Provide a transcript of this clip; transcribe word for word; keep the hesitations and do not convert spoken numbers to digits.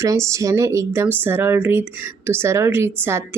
Friends, છે ને એકદમ સરળ રીત? તો સરળ રીત સાથે.